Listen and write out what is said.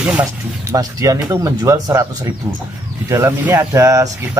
Ini Mas Dian itu menjual 100.000. Di dalam ini ada sekitar